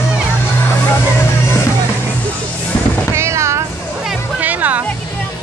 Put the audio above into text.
Kayla. Kayla.